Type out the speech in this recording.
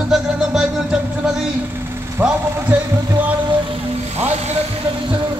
గ్రంథం బైబిల్ చెప్తున్నది, పాపము చేయి ప్రతివాడు ఆజ్ఞ అతిక్రమించును.